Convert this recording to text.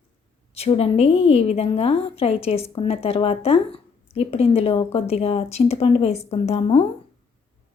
చూడండి, ఈ విధంగా ఫ్రై చేసుకున్న తర్వాత ఇప్పుడు ఇందులో కొద్దిగా చింతపండు వేసుకుందాము.